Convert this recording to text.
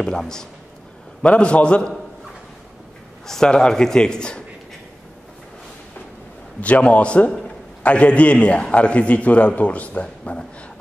Bilamiz. Mana biz hozir Star Architect jamoasi, akademiya arxitektura to'g'risida mana.